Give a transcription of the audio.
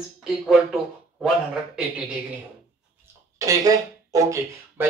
Equal to 180 degree. ठीक है, okay.